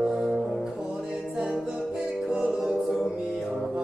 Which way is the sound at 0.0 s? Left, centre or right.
Centre.